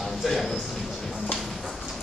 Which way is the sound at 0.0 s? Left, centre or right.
Centre.